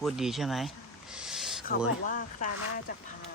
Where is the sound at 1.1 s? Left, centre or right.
Centre.